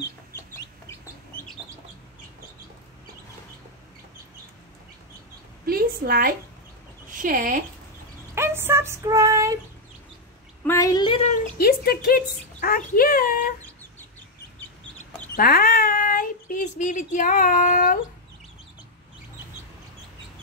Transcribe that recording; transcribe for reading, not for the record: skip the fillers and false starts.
Please like, share and subscribe. My little Easter kids are here. Bye. Peace be with you all.